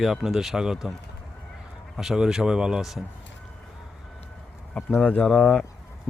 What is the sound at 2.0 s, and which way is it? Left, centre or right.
Speech, centre.